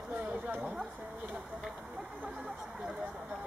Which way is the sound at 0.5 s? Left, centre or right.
Centre.